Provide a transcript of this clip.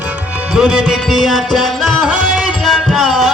দুর্নীতি চালায় যারা।